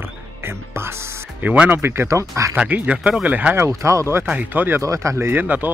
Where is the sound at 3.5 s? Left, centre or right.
Right.